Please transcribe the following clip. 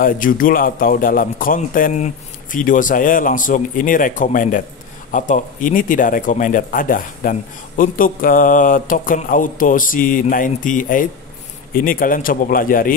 Judul atau dalam konten video saya langsung ini recommended atau ini tidak recommended, ada. Dan untuk token Auto C98 ini kalian coba pelajari.